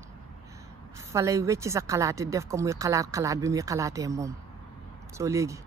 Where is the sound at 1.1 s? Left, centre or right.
Centre.